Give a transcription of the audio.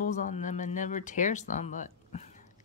On them and never tears them, but.